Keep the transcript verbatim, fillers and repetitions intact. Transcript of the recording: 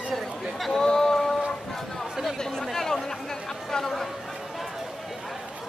Kalaw na lang, hanggang up kalaw lang.